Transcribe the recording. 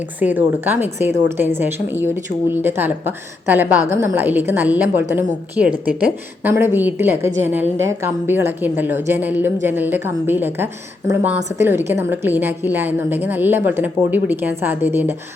Mix ചെയ്ത് കൊടുക്കുക. Mix ചെയ്ത് കൊടുത്തതിന് ശേഷം ഈ ഒരു ചൂലിന്റെ തലഭാഗം നമ്മൾ അതിലേക്ക് നല്ല പോലെ തന്നെ മുക്കിയെടുത്തിട്ട് നമ്മുടെ വീട്ടിലൊക്കെ ജനലിന്റെ കമ്പികളൊക്കെ ഉണ്ടല്ലോ, ജനലിലും ജനലിന്റെ കമ്പിയിലൊക്കെ നമ്മൾ മാസത്തിലൊരിക്കൽ നമ്മൾ ക്ലീൻ ആക്കിയില്ല എന്നുണ്ടെങ്കിൽ നല്ല പോലെ തന്നെ പൊടി പിടിക്കാൻ സാധ്യതയുണ്ട്.